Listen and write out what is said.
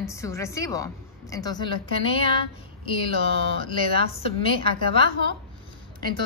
Su recibo. Entonces lo escanea y le da submit acá abajo. Entonces